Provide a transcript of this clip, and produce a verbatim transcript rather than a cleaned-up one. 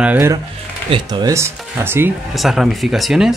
A ver esto, ¿ves? Así, esas ramificaciones.